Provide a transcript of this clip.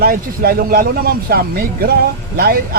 Appliances, lalong-lalo na, ma'am, sa Migra,